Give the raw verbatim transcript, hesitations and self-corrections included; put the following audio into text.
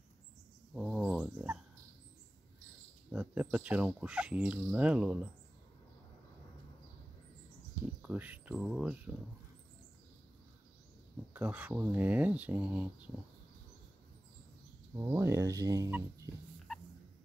Olha. Dá até pra tirar um cochilo, né, Lola? Que gostoso. Um cafuné, gente. Olha, gente.